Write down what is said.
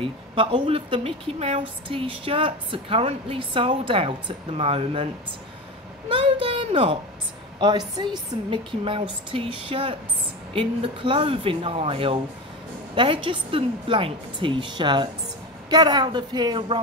But all of the Mickey Mouse t-shirts are currently sold out at the moment. No, they're not. I see some Mickey Mouse t-shirts in the clothing aisle. They're just the blank t-shirts. Get out of here,